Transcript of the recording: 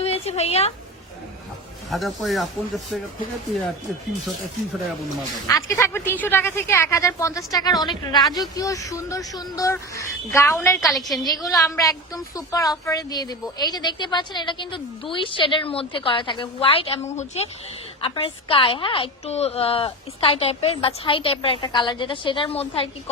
হয়েছে ভাইয়া? 1050 টাকা থেকে 300 টাকা পর্যন্ত মাল পাবেন। আজকে থাকবে 300 টাকা থেকে 1050 টাকার অনেক রাজকীয় সুন্দর সুন্দর গাউনের কালেকশন, যেগুলো আমরা একদম সুপার অফারে দিয়ে দিব। এই যে দেখতে পাচ্ছেন, এটা কিন্তু দুই শেডের মধ্যে করা থাকবে, হোয়াইট এবং হচ্ছে আপনার স্কাই, হ্যাঁ, একটু স্কাই টাইপের বা ছাই টাইপের একটা কালার যেটা, সেটার মধ্যে আর কি।